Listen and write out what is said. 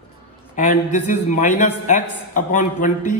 And this is minus x upon 20.